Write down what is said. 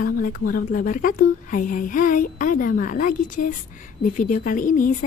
Assalamualaikum warahmatullahi wabarakatuh. Hai hai hai, ada mak lagi, Ces. Di video kali ini saya